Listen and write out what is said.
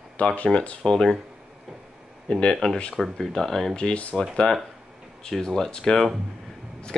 Documents folder, init underscore boot.img, select that, choose Let's Go. It's